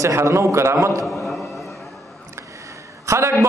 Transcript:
سحر نو، کرامت. خلک.